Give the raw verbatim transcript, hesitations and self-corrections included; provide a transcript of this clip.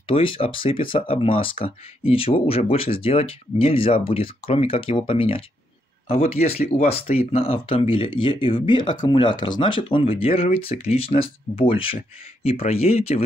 То есть обсыпется обмазка, и ничего уже больше сделать нельзя будет, кроме как его поменять. А вот если у вас стоит на автомобиле E F B аккумулятор, значит, он выдерживает цикличность больше. И проедете вы.